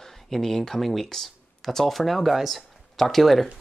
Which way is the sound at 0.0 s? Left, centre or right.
Centre.